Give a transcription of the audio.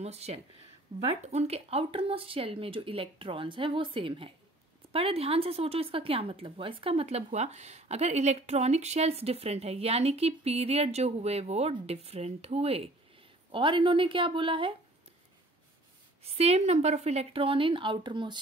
Shell, but उनके outer most shell में जो इलेक्ट्रॉन्स हैं वो सेम है। बड़े ध्यान से सोचो इसका क्या मतलब हुआ। इसका मतलब हुआ अगर electronic shells different है यानी कि पीरियड जो हुए वो डिफरेंट हुए। और इन्होंने क्या बोला है, same number of electron in outermost।